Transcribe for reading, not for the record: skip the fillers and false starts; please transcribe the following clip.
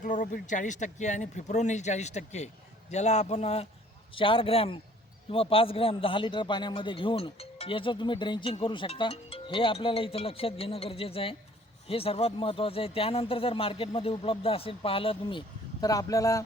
क्लोरोपिड 40% आणि फिप्रोनिल 40%, ज्याला आपण 4 ग्रॅम किंवा 5 ग्रॅम 10 लिटर पाण्यामध्ये घेऊन याचं तुम्ही ड्रेंचिंग करू शकता. हे आपल्याला इथं लक्षात घेणं गरजेचं आहे. हे सर्वात महत्त्वाचं आहे. त्यानंतर जर मार्केटमध्ये उपलब्ध असेल पाहिलं तुम्ही तर आपल्याला.